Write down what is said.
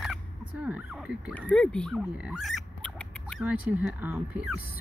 It's all right. Good girl. Ruby. Yeah. It's right in her armpit.